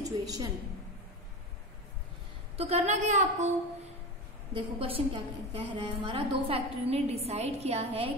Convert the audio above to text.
Situation. तो करना क्या है आपको, देखो क्वेश्चन क्या कह रहा है हमारा, दो फैक्ट्री ने डिसाइड किया है।